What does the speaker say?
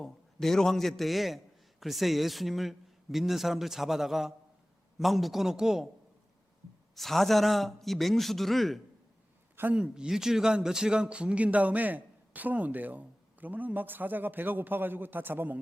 네로 황제 때에 글쎄 예수님을 믿는 사람들 잡아다가 막 묶어놓고 사자나 이 맹수들을 한 일주일간 며칠간 굶긴 다음에 풀어놓는데요. 그러면은 막 사자가 배가 고파가지고 다 잡아먹는.